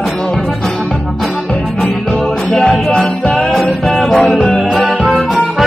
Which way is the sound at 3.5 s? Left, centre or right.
Centre.